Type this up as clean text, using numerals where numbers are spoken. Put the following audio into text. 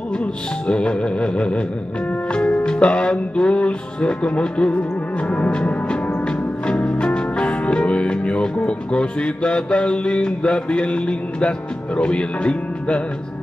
Dulce, tan dulce como tú. Sueño con cositas tan lindas, bien lindas, pero bien lindas.